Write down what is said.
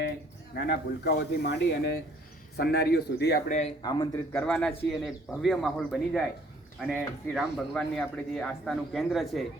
નાના ભૂલકાઓથી માંડી અને સન્નારીઓ સુધી આપણે આમંત્રિત કરવાના છીએ અને એક ભવ્ય માહોલ બની જાય અને શ્રી રામ ભગવાનની આપણે જે આસ્થાનું કેન્દ્ર છે.